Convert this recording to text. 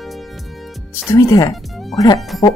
ちょっと見て。これ、ここ。